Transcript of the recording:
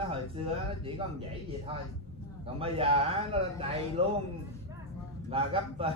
Hồi xưa nó chỉ có một dãy vậy thôi, còn bây giờ nó lên đầy luôn, là gấp.